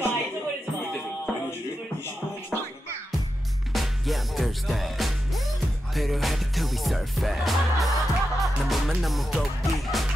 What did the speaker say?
마, 잊어버리지 마. 에너지를 20% Yeah, I'm thirsty. 필요해 to be surfing. 난 몸만 너무 고기.